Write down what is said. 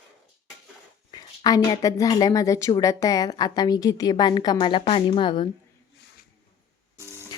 आणि आता झालाय माझा चिवडा तयार. आता मी घेते बांधकामाला पाणी मारून.